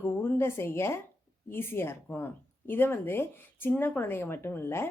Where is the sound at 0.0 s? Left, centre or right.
Left.